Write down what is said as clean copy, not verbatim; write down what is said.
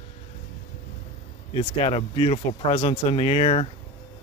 It's got a beautiful presence in the air.